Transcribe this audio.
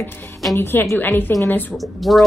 And you can't do anything in this world.